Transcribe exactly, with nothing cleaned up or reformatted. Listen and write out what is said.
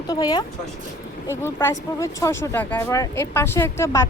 তো ভাইয়া? এগুলো প্রাইস পড়বে ছশো টাকা। এবার এর পাশে একটা।